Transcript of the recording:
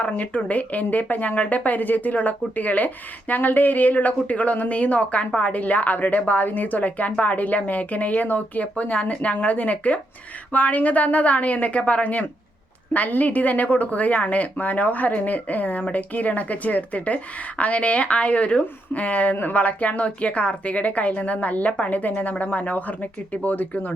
പറഞ്ഞിട്ടുണ്ട്, ഞങ്ങളുടെ പരിചയത്തിലുള്ള കുട്ടികളെ, ഞങ്ങളുടെ ഏരിയയിലുള്ള കുട്ടികളൊന്നും നീ നോക്കാൻ പാടില്ല, അവരുടെ ഭാവി നീ തുലയ്ക്കാൻ പാടില്ല. മേഘനയെ നോക്കിയപ്പോൾ ഞങ്ങൾ നിനക്ക് വാണിങ് തന്നതാണ് എന്നൊക്കെ പറഞ്ഞ് നല്ല ഇടി തന്നെ കൊടുക്കുകയാണ് മനോഹറിന് നമ്മുടെ കിരണൊക്കെ ചേർത്തിട്ട്. അങ്ങനെ ആ ഒരു വളയ്ക്കാൻ നോക്കിയ കാർത്തികയുടെ കയ്യിൽ നിന്ന് നല്ല പണി തന്നെ നമ്മുടെ മനോഹറിന് കിട്ടി ബോധിക്കുന്നുണ്ട്.